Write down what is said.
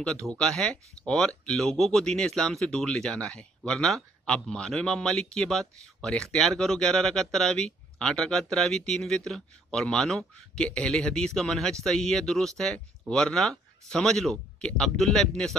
का धोखा है और लोगों को दीन इस्लाम से दूर ले जाना है। वरना आप मानो इमाम मालिक की ये बात और इख्तियार करो 11 रकात तरावी, 8 रकात तरावी, 3 वित्र, और मानो कि अहले हदीस का मनहज सही है, दुरुस्त है। वरना समझ लो कि अब्दुल्ला इब्ने।